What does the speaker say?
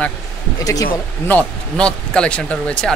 এটা কি বলো, নথ কালেকশনটা রয়েছে। আর